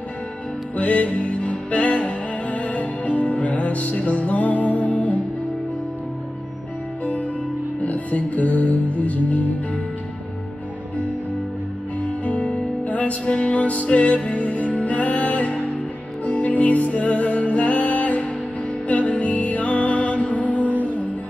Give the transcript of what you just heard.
Way in the back where I sit alone, and I think of losing you. I spend most every night beneath the light of a neon moon.